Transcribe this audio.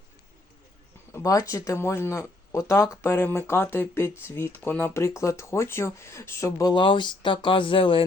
Бачите, можна отак перемикати підсвітку. Наприклад, хочу, щоб була ось така зелена.